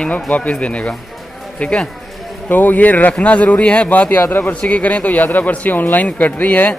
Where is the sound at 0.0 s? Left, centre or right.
Left.